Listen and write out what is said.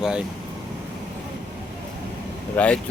ભાઈ.